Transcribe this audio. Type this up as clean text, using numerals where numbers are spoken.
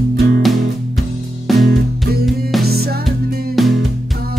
Bilirsən mi?